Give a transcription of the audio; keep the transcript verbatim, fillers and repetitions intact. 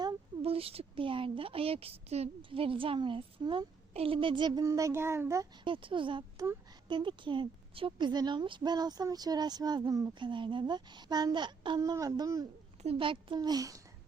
Buluştuk bir yerde. Ayaküstü vereceğim resmi. Eli de cebinde geldi. Buketi uzattım. Dedi ki çok güzel olmuş. Ben olsam hiç uğraşmazdım bu kadar dedi. Ben de anlamadım. Baktım.